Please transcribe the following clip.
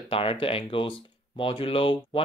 Directed angles modulo